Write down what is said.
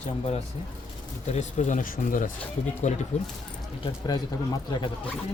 Chamber আছে, জুতার space অনেক সুন্দর আছে, খুবই কোয়ালিটিফুল। এটার প্রাইস থাকবে মাত্র 1000 টাকা।